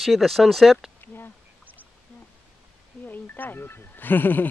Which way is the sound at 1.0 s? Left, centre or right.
Left.